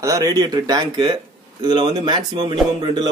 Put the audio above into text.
அதான் ரேடியேட்டர் டேங்க்கு. இதில் வந்து மேக்ஸிமம் மினிமம் ரெண்டு.